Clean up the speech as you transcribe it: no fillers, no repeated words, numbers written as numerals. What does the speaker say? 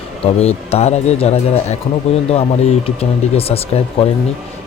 তবে তার আগে যারা যারা এখনও পর্যন্ত আমার এই ইউটিউব চ্যানেলটিকে সাবস্ক্রাইব করেননি,